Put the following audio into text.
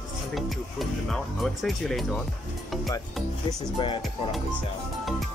Something to put in the mouth. I'll explain to you later on, but this is where the product is sell.